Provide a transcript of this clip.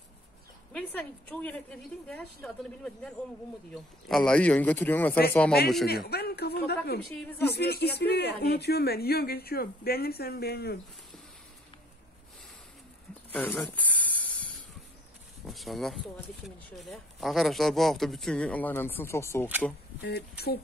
Melih sen çoğu yemekleri yedin de şimdi adını bilmediğinden o mu bu mu diyor. Allah yiyorsun götürüyorsun ve sana soğan mambuş ediyor. Ben kafamda atmıyorum. Toprak gibi şeyimiz var. Güneşte yapıyorum ya hani. İsmini unutuyorum ben. Yiyorum geçiyorum. Beğenirsen beğeniyorum. Evet. Maşallah. Soğan dikimini şöyle. Arkadaşlar bu hafta bütün gün Allah'ın inandırsın çok soğuktu. Evet, çok.